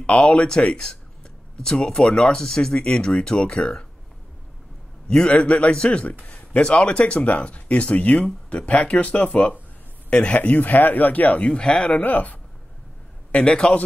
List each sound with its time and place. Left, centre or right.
0.0 s speech: left
5.0 s speech: centre
6.2 s a sound: left
6.6 s speech: centre
12.0 s speech: left
13.3 s speech: left